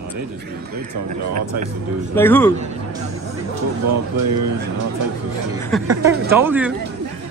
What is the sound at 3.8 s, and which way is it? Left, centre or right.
Speech, right.